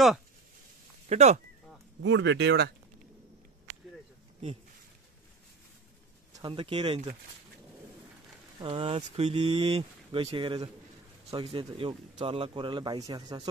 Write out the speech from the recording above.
Keto good भेट्यो एउटा। छन् त केही रहन्छ। खुइली गइसकेको रहेछ। सकिसकेको यो चर्ला कोरेला भाइसकेको छ।